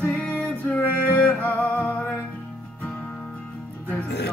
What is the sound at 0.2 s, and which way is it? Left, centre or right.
Music, left.